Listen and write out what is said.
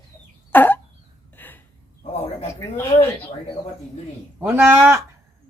เขาบอกแล้วแม่เอ้ยไว้เดี๋ยวก็มาติดอยู่นี่ หัวหน้า